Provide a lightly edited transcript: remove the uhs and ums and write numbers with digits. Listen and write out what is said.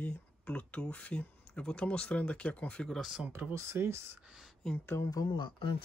Bluetooth. Eu vou estar mostrando aqui a configuração para vocês. Então vamos lá. Antes